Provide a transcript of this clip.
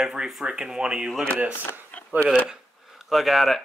Every freaking one of you. Look at this. Look at it. Look at it.